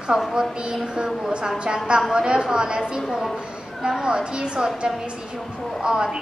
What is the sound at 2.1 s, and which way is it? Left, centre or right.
Speech, right.